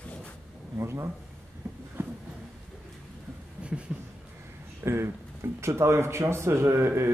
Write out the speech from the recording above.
Można? Czytałem w książce, że